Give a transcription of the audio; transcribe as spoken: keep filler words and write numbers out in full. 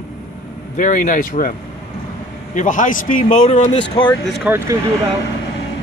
Very nice rim. You have a high-speed motor on this cart. This cart's gonna do about